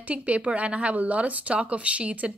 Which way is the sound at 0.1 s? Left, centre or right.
Right.